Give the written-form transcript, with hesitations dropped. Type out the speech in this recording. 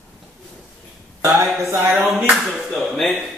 Alright, that's alright. I don't need your stuff, man.